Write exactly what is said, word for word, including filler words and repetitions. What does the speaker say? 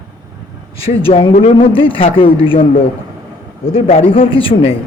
সেই জঙ্গলের মধ্যেই থাকে ওই দুজন লোক। ওদের বাড়িঘর কিছু নেই।